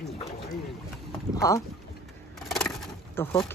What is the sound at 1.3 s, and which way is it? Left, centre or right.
Boat, centre.